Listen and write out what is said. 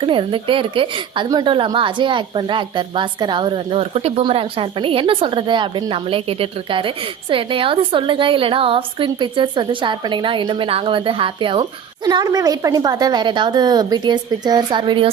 இருந்துகிட்டே இருக்கு. அது மட்டும் இல்லாமல் அஜய் ஆக்ட் பண்ணுற ஆக்டர் பாஸ்கர் அவர் வந்து ஒரு குட்டி பூமராங் ஷேர் பண்ணி என்ன சொல்றது அப்படின்னு நம்மளே கேட்டுட்டு இருக்காரு. ஸோ என்னையாவது சொல்லுங்க, இல்லைனா off screen pictures வந்து ஷேர் பண்ணீங்கன்னா இன்னுமே நாங்கள் வந்து ஹாப்பியாகும். ஸோ நானுமே வெயிட் பண்ணி பார்த்தேன், வேற ஏதாவது BTS pictures R videos.